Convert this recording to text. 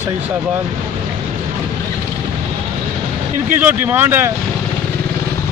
सही साहबान, इनकी जो डिमांड है।